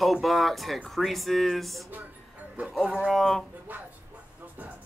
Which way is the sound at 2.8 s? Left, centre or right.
Centre.